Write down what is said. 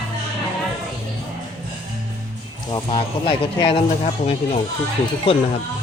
ก็ฝากกดไลค์กดแชร์นำนะครับพ่อแม่พี่น้องทุกผู้ทุกคนนะครับ